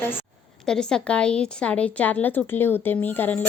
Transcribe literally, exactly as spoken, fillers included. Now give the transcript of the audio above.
तर सकाळी साडेचारलाच उठले होते मी, कारण.